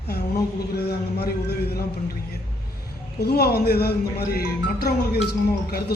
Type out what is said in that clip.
உணவு கொடுக்குறது, அந்த மாதிரி உதவி இதெல்லாம் பண்ணுறீங்க. பொதுவாக வந்து ஏதாவது இந்த மாதிரி மற்றவங்களுக்கு இது சம்மந்தமாக ஒரு கருத்து.